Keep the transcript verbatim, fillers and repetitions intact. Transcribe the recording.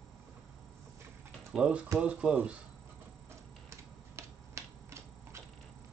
Close, close, close.